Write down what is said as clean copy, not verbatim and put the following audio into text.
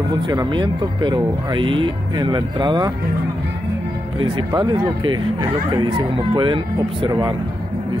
En funcionamiento, pero ahí en la entrada principal es lo que dice, como pueden observar.